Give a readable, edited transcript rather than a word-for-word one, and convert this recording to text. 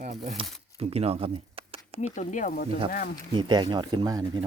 พี่น้องครับนี่ มีต้นเดียวหมด นี่ครับ ต้นงาม นี่แตกยอดขึ้นมานี่พี่น้อง